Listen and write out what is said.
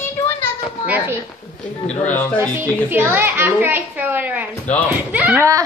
You do another one. Neffy. Get around, see if you can feel it after I throw it around. No. No.